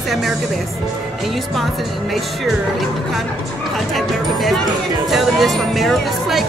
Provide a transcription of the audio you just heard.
America Best, and you sponsor it, and make sure if you contact America Best, tell them this from America's Plate.